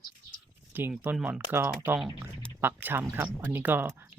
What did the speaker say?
กิ่งต้นหม่อนก็ต้องปักชำครับ อันนี้ก็